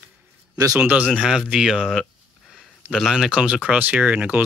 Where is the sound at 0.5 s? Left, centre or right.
Right.